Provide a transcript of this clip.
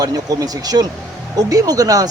Ninyo comment section. Ug di mo ganahan.